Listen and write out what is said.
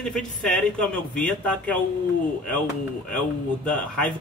Ele fez de série, que é o meu ver, tá? Que é o da Rise.